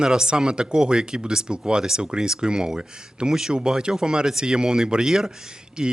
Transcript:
Саме такого, який буде спілкуватися українською мовою. Тому що у багатьох в Америці є мовний бар'єр, і